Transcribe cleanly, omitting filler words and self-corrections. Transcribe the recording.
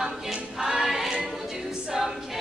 Pumpkin pie and we'll do some.